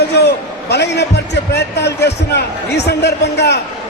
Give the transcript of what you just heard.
బలహీనపరిచే ప్రయత్నాలు చేస్తున్న ఈ సందర్భంగా.